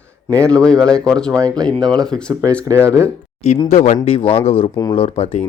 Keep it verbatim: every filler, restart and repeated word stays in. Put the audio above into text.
நேரில் போய் விலையை குறைச்சி வாங்கிக்கலாம். இந்த விலை ஃபிக்ஸ்டு ப்ரைஸ் கிடையாது. இந்த வண்டி வாங்க விருப்பம் உள்ளவர் பார்த்தீங்கன்னா.